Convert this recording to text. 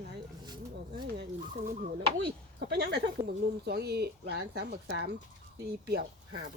หลาย ออกง่ายง่ายอีก ทั้งมันหัวนะ อุ้ย เขาไปยังได้ทั้งบักหนุ่ม สองอีหวาน สามบักสาม สี่เปรี้ยว ห้า